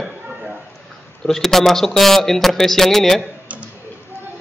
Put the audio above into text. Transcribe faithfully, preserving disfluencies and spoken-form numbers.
Terus kita masuk ke interface yang ini ya.